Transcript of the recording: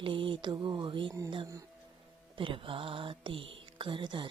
तु गोविन्दं प्रभाते करदर्शनम्।